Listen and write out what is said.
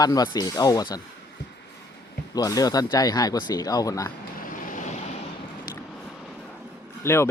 นว่าเสกเอาว่าซั่น รวดเร็วทันใจฮ้ายกว่าเสกเอาพุ่นนะ เร็ว